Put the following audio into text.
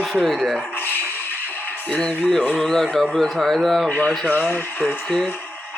Şöyle. Yeni bir onunla kabul varsa peki.